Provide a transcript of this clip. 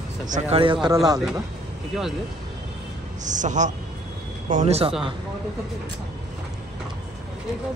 सकाळी 11ला आलो ना. किती वाजले? 6, 5:45. 6.